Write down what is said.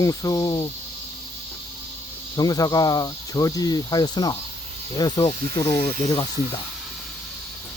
수 경사가 저지하였으나 계속 이쪽으로 내려갔습니다.